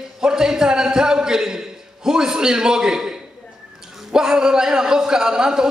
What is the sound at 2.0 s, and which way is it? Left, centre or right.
A man's voice, centre.